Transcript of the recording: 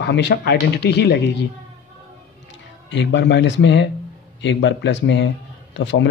हमेशा आइडेंटिटी ही लगेगी। एक बार माइनस में है, एक बार प्लस में है, तो फॉर्मूला।